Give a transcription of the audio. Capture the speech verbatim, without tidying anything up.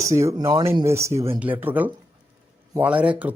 Non invasive വെന്റിലേറ്ററുകൾ വളരെ.